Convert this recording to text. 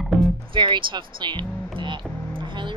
Very tough plant that I highly